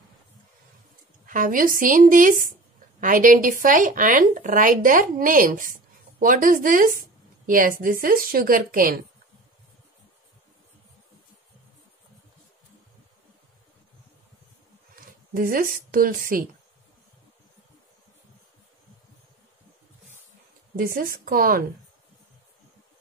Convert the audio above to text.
Have you seen these? Identify and write their names. What is this? Yes, this is sugarcane. This is tulsi. This is corn.